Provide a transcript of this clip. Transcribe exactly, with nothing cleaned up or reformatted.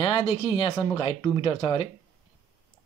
यहाँदेखि यहाँसम्मको height to metre छ अरे।